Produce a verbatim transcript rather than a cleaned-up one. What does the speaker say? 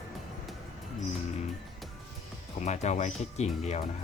อืม ผมอาจจะเอาไว้แค่กิ่งเดียวนะครับ